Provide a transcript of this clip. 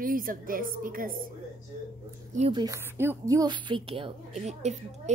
Reviews of this because you will freak out if.